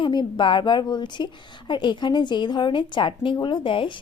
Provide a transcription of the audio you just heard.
আমি বারবার বলছি। আর এখানে যেই ধরনের চাটনিগুলো দেয়।